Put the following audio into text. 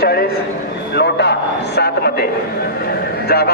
40, नोटा 7 मते. जागा.